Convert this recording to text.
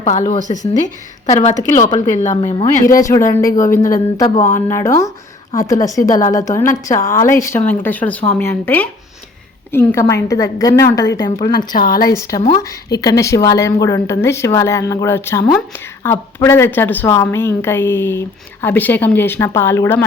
పాలు పోసేసింది. తర్వాతకి లోపలికి వెళ్ళాం మేము. మీరే చూడండి గోవిందుడు ఎంత బాగున్నాడో ఆ తులసి దళాలతో. నాకు చాలా ఇష్టం వెంకటేశ్వర స్వామి అంటే. ఇంకా మా ఇంటి దగ్గరనే ఉంటుంది ఈ టెంపుల్, నాకు చాలా ఇష్టము. ఇక్కడనే శివాలయం కూడా ఉంటుంది, శివాలయాన్ని కూడా వచ్చాము. అప్పుడే తెచ్చాడు స్వామి. ఇంకా ఈ అభిషేకం చేసిన పాలు కూడా.